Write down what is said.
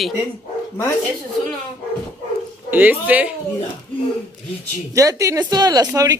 Ten más. Eso es uno. Este. Mira, Richie. Ya tienes todas las fábricas.